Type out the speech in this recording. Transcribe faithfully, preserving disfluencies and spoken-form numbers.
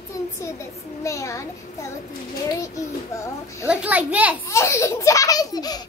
Into this man that looks very evil. It looks like this. It does.